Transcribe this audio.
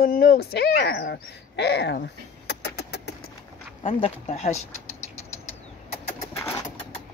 النوغ. عندك الطيحاش.